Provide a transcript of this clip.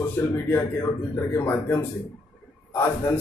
Social media के और Twitter के माध्यम से आज धन।